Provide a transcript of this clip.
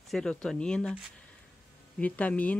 Serotonina, vitamina.